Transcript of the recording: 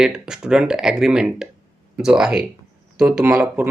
Student agreement जो आहे तो तुम्हाला पूर्ण.